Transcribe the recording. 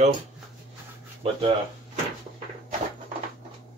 But.